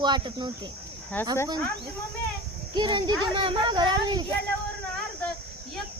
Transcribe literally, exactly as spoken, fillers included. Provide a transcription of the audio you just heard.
वाटत नव्हते. असं? आपण किरण दिदी माग लागलेली. गेल्यावर अर्ध एक.